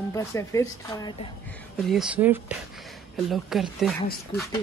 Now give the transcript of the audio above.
बस है फिर स्टार्ट है। और ये स्विफ्ट लोग करते हैं स्कूटी।